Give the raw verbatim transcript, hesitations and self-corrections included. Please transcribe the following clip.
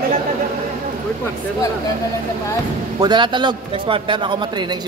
Pwede na talog. Next quarter, ako matraining.